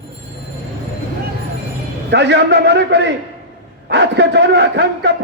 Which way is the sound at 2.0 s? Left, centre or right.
Right.